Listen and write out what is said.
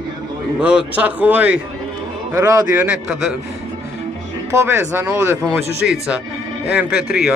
Čak ovaj radio je nekad povezan ovde pomoću žica MP3.